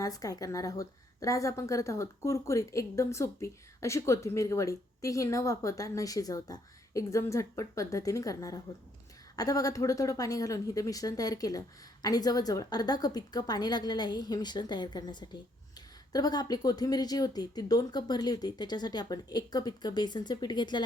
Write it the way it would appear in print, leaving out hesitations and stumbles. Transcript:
आज काय करणार आहोत? तर आज आपण करत आहोत कुरकुरीत एकदम सोपी अशी कोथिंबीर वडी, तीही न वाफवता न शिजवता एकदम झटपट पद्धतीने करणार आहोत. आता बघा, थोडं थोडं पाणी घालून इथे मिश्रण तयार केलं आणि जवळजवळ अर्धा कप इतकं पाणी लागलेलं आहे हे मिश्रण तयार करण्यासाठी. तर बघा, आपली कोथिंबीर जी होती ती 2 कप भरली होती, त्याच्यासाठी आपण 1 कप इतकं बेसनचं पीठ घेतलेलं.